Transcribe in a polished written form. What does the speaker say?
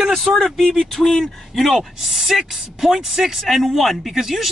Gonna sort of be between, you know, 6.6 and 1, because usually